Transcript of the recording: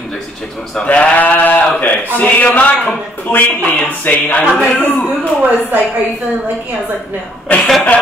Dixie Chicks won't stop. That, okay. See, I'm not completely insane. I I'm like, 'cause knew. Google was like, "Are you feeling lucky?" I was like, "No."